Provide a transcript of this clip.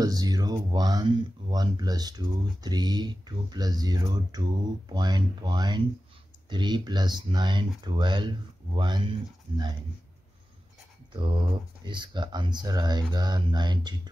0 1 1 plus 2 3 2 plus 0 2 point point 3 plus 9 12 1 9। तो इसका answer आएगा 92।